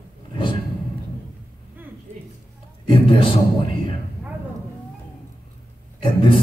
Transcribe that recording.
Listen, if there's someone here, and this